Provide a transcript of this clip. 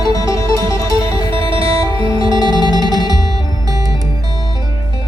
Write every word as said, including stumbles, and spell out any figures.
(no speech)